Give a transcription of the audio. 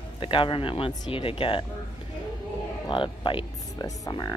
The government wants you to get a lot of bites this summer.